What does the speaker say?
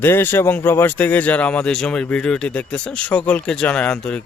দেশ এবং প্রবাস থেকে যারা আমাদের জমির ভিডিওটি দেখতেছেন সকলকে জানাই আন্তরিক।